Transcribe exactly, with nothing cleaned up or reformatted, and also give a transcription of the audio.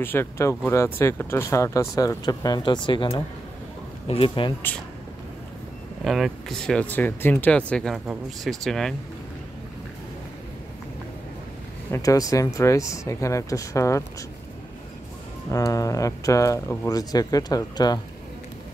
একটা উপরে আছে, একটা শার্ট আছে আর একটা প্যান্ট আছে এখানে। এই যে প্যান্ট, অনেক কিছু আছে, তিনটে আছে এখানে কাপড়। সিক্সটি নাইন, এটাও সেম প্রাইস। এখানে একটা শার্ট, একটা উপরে জ্যাকেট আর একটা।